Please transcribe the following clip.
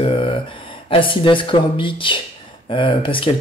Acide ascorbique, parce qu'elle